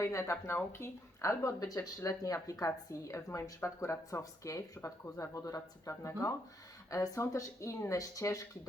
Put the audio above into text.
Etap nauki albo odbycie trzyletniej aplikacji, w moim przypadku radcowskiej, w przypadku zawodu radcy prawnego. Są też inne ścieżki.